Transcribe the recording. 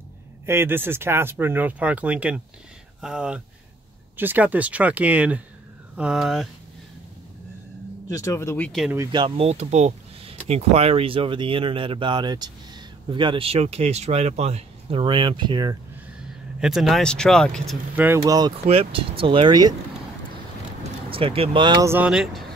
Hey, this is Casper in Northpark Lincoln. Just got this truck in just over the weekend. We've got multiple inquiries over the internet about it. We've got it showcased right up on the ramp here. It's a nice truck. It's very well equipped. It's a Lariat. It's got good miles on it.